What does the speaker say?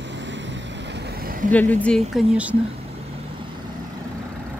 Для людей, конечно.